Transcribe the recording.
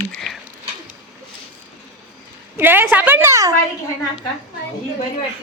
ए सापड ना. बारीक आहे ना अक्का, ही बरी वाटते.